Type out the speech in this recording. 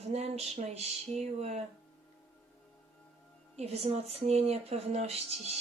Wewnętrznej siły i wzmocnienie pewności.